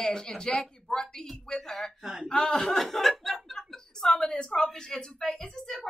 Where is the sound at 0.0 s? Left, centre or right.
Centre.